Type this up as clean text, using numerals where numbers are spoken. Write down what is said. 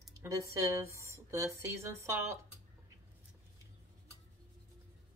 This is the seasoned salt.